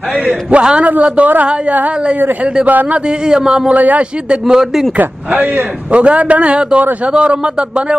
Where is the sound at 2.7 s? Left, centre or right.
Right.